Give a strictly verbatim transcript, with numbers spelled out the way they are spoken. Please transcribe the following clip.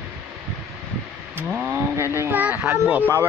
Oh, galing. Hug mo, power.